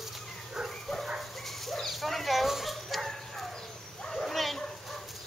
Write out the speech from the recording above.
Come on, girls. Come on in.